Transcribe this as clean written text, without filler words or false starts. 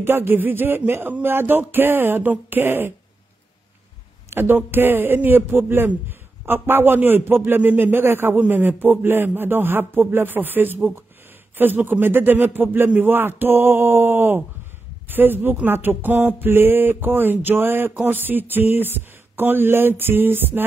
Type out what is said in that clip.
Gagi video, me, I don't care, I don't care. I don't care. Any problem. Ọkpa wọ ni problem mẹ, mẹ ghẹ kha wẹ mẹ mwẹ problem. I don't have problem for Facebook. Facebook, mẹ dẹdẹ mwẹ problem vbọ at all. Facebook na to come play, come enjoy, come see things, come learn things. Na.